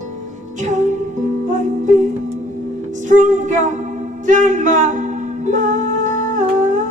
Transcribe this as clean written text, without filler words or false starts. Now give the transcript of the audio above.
Can I be stronger than my mind?